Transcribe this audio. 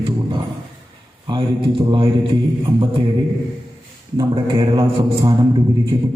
കൊണ്ടാണ് 1957-ൽ നമ്മുടെ കേരള സംസ്ഥാനം രൂപീകരിക്കപ്പെട്ടു.